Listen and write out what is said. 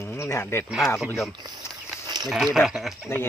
เนี่ยเด็ดมากคุณผู้ชม เมื่อกี้แบบได้ยิน